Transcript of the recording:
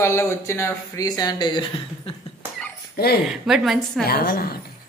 వల్ల వచ్చిన free sanitiser. But మంచి స్మెల్.